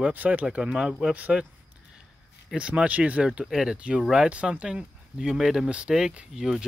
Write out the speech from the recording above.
Website, like on my website, it's much easier to edit. You write something, you made a mistake, you